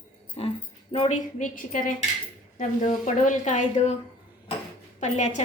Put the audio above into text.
ಹಾಂ, ನೋಡಿ ವೀಕ್ಷಕರೇ, ನಮ್ಮದು ಪಡವಲಕಾಯ್ದು ಪಲ್ಯ.